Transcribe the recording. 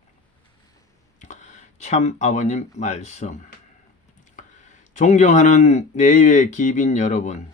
참 아버님 말씀. 존경하는 내외 귀빈 여러분,